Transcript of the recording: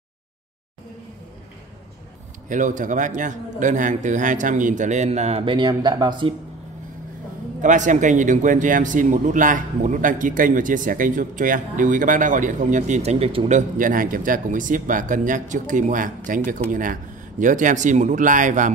Hello, chào các bác nhé. Đơn hàng từ 200.000 trở lên là bên em đã bao ship. Các bác xem kênh thì đừng quên cho em xin một nút like, một nút đăng ký kênh và chia sẻ kênh cho em. Lưu ý các bác đã gọi điện không nhắn tin, tránh việc trùng đơn, nhận hàng kiểm tra cùng với ship và cân nhắc trước khi mua hàng, tránh việc không nhận hàng. Nhớ cho em xin một nút like và.